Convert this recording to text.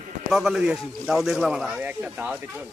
তাড়াতাড়ি দিয়ে আসি, দাও দেখলাম আমরা। আমি একটা দাও দেখলাম।